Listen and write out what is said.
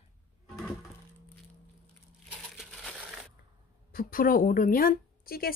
부풀어 오르면 찌개.